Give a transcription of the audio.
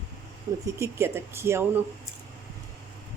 บางทีขี้เกียจจะเคี้ยวเนาะ